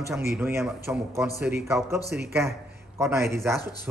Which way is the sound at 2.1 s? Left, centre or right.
Right.